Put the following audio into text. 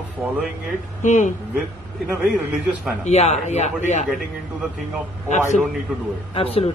Following it in a very religious manner. Right? Nobody is getting into the thing of, oh, I don't need to do it. Absolutely.